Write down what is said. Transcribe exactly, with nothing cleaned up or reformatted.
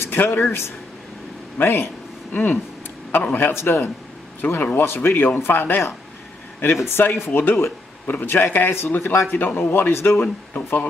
Cutters. Man, mm, I don't know how it's done. So we're gonna have to watch the video and find out. And if it's safe, we'll do it. But if a jackass is looking like you don't know what he's doing, don't follow.